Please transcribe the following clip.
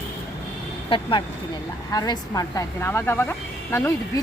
Cut ಮಾಡಿಬಿಡ್ತೀನಿ, ಎಲ್ಲ harvest ಮಾಡ್ತಾ ಇರ್ತೀನಿ ಆವಾಗವಾಗ ನಾನು. ಇದು.